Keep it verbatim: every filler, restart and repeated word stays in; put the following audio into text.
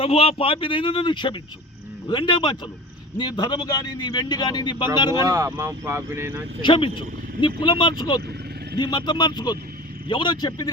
ప్రభువా, పాపినైనా నన్ను క్షమించు. రెండే మాటలు. నీ ధనము కానీ, నీ వెండి కానీ, నీ బంగారం కానీ ప్రభువా, మా పాపినైనా క్షమించు. నీ కులం మార్చుకోవద్దు, నీ మతం మార్చుకోవద్దు. ఎవరో చెప్పింది.